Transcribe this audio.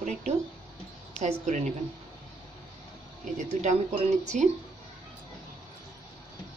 করে একটু সাইজ করে নেবেন। এই যে দুটো আমি করে নিচ্ছি।